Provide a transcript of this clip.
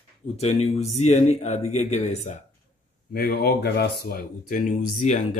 Utaniuzia ni aad iga gadaysaa. Mega oo gadaas waayo. Utaniuzia.